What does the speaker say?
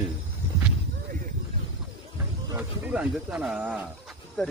야, 수구를 안 졌잖아. 뒷다리.